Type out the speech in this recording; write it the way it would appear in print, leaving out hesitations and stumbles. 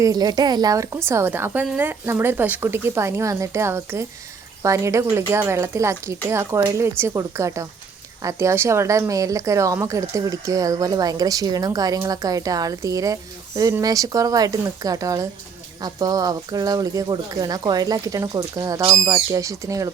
വീട്ടിലോട്ട് എല്ലാവർക്കും സ്വാഗതം. അപ്പോൾ ഇന്ന് നമ്മുടെ ഒരു പശുക്കുട്ടിക്ക് പനി വന്നിട്ട് അവൾക്ക് പനിയുടെ ഗുളിക വെള്ളത്തിലാക്കിയിട്ട് ആ കുഴലിൽ വെച്ച് കൊടുക്കുക കേട്ടോ. അത്യാവശ്യം അവളുടെ മേലിലൊക്കെ രോമൊക്കെ എടുത്ത് പിടിക്കുകയോ അതുപോലെ ഭയങ്കര ക്ഷീണവും കാര്യങ്ങളൊക്കെ ആയിട്ട് ആൾ തീരെ ഒരു ഉന്മേഷക്കുറവായിട്ട് നിൽക്കുക കേട്ടോ ആൾ. അപ്പോൾ അവൾക്കുള്ള ഗുളിക കൊടുക്കുകയാണ്. ആ കുഴലിലാക്കിയിട്ടാണ് കൊടുക്കുന്നത്. അതാവുമ്പോൾ അത്യാവശ്യത്തിന്.